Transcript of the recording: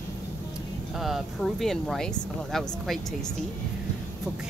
Peruvian rice. Oh, that was quite tasty.